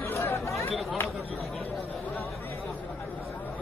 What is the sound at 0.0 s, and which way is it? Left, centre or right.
Chatter, left.